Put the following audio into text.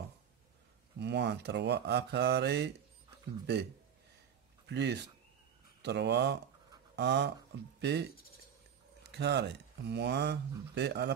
Moins 3 a carré b plus 3 a b carré moins b à la.